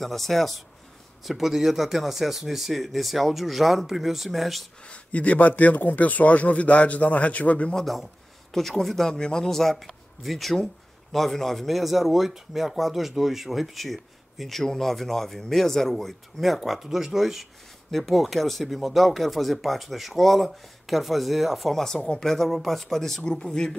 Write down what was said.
Tendo acesso? Você poderia estar tendo acesso nesse áudio já no primeiro semestre e debatendo com o pessoal as novidades da narrativa bimodal. Estou te convidando, me manda um zap, 21 99608 6422. Vou repetir, 21 99608 6422. Depois, quero ser bimodal, quero fazer parte da escola, quero fazer a formação completa para participar desse grupo VIP.